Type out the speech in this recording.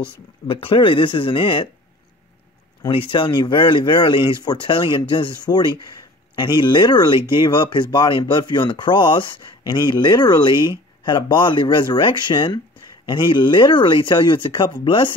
But clearly this isn't it. When he's telling you verily, verily, and he's foretelling in Genesis 40, and he literally gave up his body and blood for you on the cross, and he literally had a bodily resurrection, and he literally tells you it's a cup of blessing.